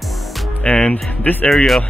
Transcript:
And this area